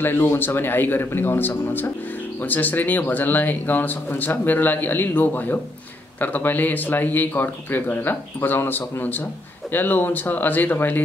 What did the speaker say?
लो हुन्छ भने हाई गरेर पनि गाउन सक्नुहुन्छ। हुन्छ, यसरी नै यो भजनलाई गाउन सक्नुहुन्छ। मेरो लागि अलि लो भयो, तर तपाईले यसलाई यही कर्डको प्रयोग गरेर बजाउन सक्नुहुन्छ। या लो हुन्छ अझै तपाईले।